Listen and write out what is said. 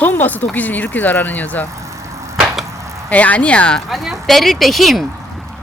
처음 봤어, 도끼질 이렇게 잘하는 여자. 에이, 아니야. 아니야? 때릴 때 힘.